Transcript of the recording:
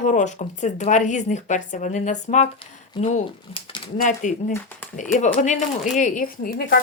Горошком. Це два різних перця. Вони на смак, ну, знаєте, вони не, їх ніяк.